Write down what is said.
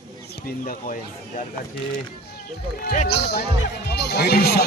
Spin the coin, যার কাছে। এরই।